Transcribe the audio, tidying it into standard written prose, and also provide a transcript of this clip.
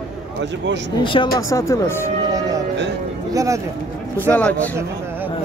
Hacı boş mu? İnşallah satılır. Güzel hacı. Güzel hacı.